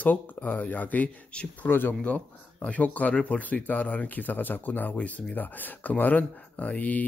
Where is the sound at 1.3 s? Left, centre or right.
Left.